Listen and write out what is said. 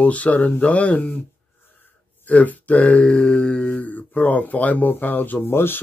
All said and done, if they put on 5 more pounds of muscle,